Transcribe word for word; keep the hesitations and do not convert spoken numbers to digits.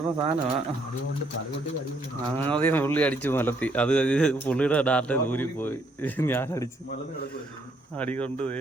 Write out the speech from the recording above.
സാധനമാ. ആദ്യം പുള്ളി അടിച്ച് മലത്തി, അത് കഴിഞ്ഞ് പുള്ളിയുടെ ഡാറ്റ ദൂരി പോയി. ഞാൻ അടിച്ച് അടി കൊണ്ട്.